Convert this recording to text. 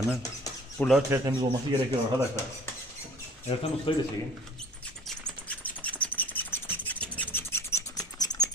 Buralar tertemiz olması gerekiyor arkadaşlar. Ertan Usta'yı da çekin.